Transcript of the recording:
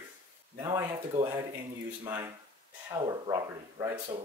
Now I have to go ahead and use my power property, right? So